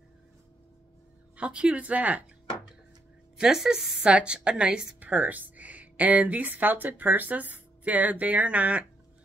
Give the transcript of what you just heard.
How cute is that? This is such a nice purse. And these felted purses, they are not.